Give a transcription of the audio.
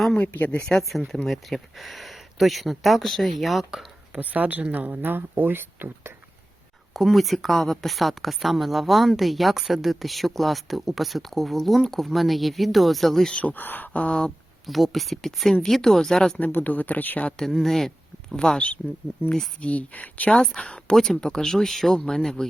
50 см. Точно так же, як посаджена вона ось тут. Кому цікава посадка саме лаванди, як садити, що класти у посадкову лунку, в мене є відео, залишу в описі під цим відео. Зараз не буду витрачати не ваш, не свій час, потім покажу, що в мене вийшло.